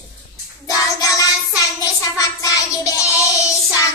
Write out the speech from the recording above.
Dalgalan sen de şafaklar gibi ey şan.